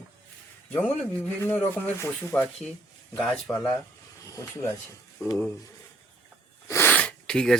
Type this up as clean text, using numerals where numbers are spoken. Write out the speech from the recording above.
জঙ্গলে বিভিন্ন রকমের পশু পাখি, গাছপালা প্রচুর আছে। ঠিক আছে।